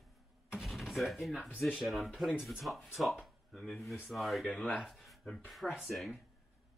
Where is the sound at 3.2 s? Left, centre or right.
Centre.